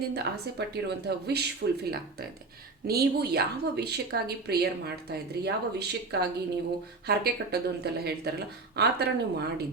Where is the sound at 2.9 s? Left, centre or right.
Right.